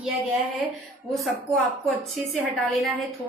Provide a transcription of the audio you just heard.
किया गया है वो सबको आपको अच्छे से हटा लेना है।